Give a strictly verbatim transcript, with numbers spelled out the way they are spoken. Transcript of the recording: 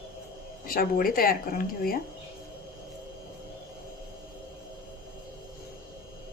शाबूवडे तयार करून घेऊया.